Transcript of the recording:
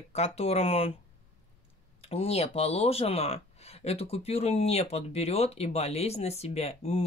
Которому не положено, эту купюру не подберет и болезнь на себя не.